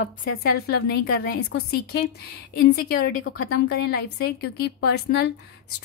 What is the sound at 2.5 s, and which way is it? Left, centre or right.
Speech, left.